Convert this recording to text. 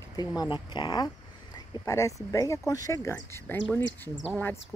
Tem um manacá e parece bem aconchegante, bem bonitinho. Vão lá descobrir.